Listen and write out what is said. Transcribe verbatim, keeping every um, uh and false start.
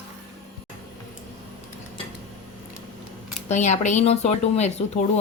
તો અહીંયા આપણે ઈનો સોલ્ટ ઉમેરશું થોડું.